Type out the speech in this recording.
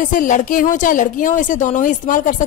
इसे लड़के हो चाहे लड़कियां हो, इसे दोनों ही इस्तेमाल कर सकते।